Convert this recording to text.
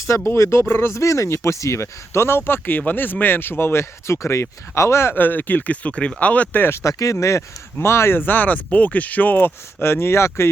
Це були добре розвинені посіви, то навпаки вони зменшували цукри, але кількість цукрів, але теж таки не має зараз поки що ніякий.